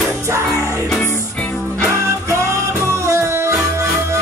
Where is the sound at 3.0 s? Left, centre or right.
Right.